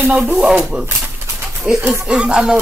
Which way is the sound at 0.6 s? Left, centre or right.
Centre.